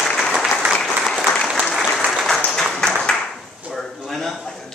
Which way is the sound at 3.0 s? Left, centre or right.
Centre.